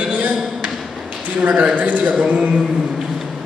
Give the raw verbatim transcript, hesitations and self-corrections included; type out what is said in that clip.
Línea tiene una característica con un